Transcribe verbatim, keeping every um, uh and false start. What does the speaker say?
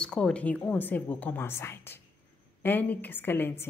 Squad, him own self go come outside. Any skeleton.